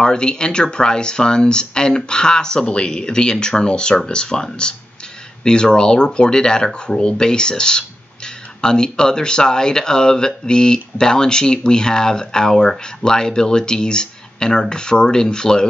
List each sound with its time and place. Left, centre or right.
0.0 s speech: left